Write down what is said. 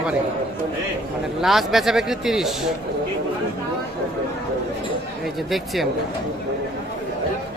মানে লাস্ট বেচা বিক্রি 30। এই যে দেখছি আমরা।